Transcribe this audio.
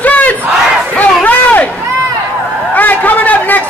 Streets! All right! All right, coming up next.